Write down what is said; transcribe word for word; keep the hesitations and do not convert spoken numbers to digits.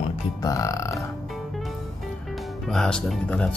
Kita bahas dan kita lihat.